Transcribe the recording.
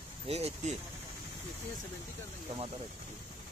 ये 80। 80 है, 70 कर देंगे। टमाटर 80।